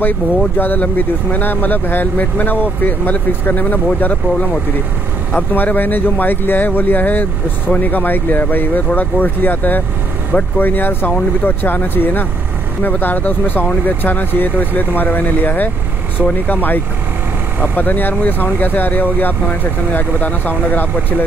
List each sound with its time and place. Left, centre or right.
0.6 s speech: left